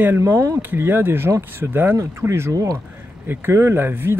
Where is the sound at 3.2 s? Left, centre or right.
Right.